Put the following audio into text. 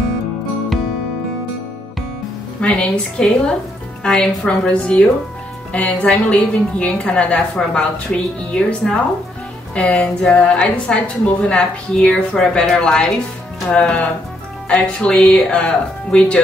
My name is Keila. I am from Brazil and I'm living here in Canada for about 3 years now. And I decided to move up here for a better life. Actually, we